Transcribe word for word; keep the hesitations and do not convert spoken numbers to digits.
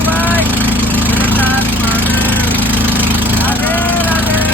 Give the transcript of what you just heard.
ભાઈ.